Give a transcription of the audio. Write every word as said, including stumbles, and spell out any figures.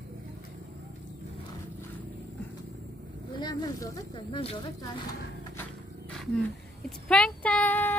It's prank time.